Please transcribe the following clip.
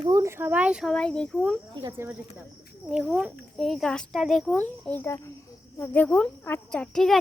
দেখুন সবাই সবাই দেখুন। ঠিক আছে, এবার রেখে দাও। দেখুন এই গাছটা, দেখুন এই গাছ দেখুন। আচ্ছা ঠিক আছে।